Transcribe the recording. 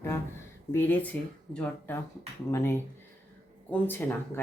বেড়েছে, জ্বরটা মানে কমছে না।